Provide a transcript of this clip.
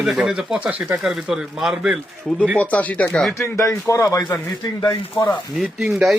দেখেন এই যে 85 টাকার ভিতরে মার্বেল, শুধু 85 টাকা। নিটিং ডাইং করা ভাইজান, নিটিং ডাইং করা। Knitting dyeing.